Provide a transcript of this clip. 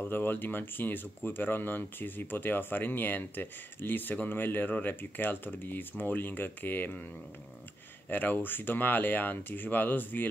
Autogol di Mancini su cui però non ci si poteva fare niente. Lì secondo me l'errore è più che altro di Smalling che era uscito male, ha anticipato Svila.